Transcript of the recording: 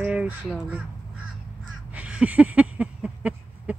Very slowly.